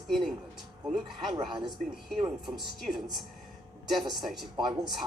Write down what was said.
In England. Well, Luke Hanrahan has been hearing from students devastated by what's happened.